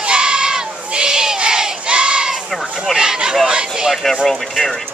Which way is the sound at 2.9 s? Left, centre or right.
Right.